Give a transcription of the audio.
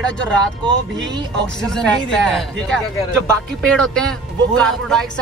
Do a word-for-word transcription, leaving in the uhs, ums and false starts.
जो रात को भी ऑक्सीजन फेंकता है, ठीक है। जो बाकी पेड़ होते हैं वो कार्बन डाइऑक्साइड।